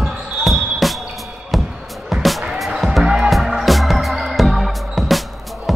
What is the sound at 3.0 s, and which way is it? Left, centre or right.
Music, centre.